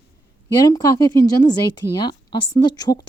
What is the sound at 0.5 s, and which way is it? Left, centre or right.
Speech, centre.